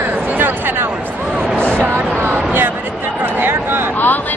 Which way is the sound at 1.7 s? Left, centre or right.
Right.